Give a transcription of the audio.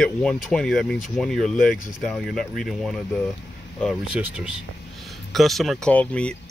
At 120, that means one of your legs is down. You're not reading one of the resistors. Customer called me.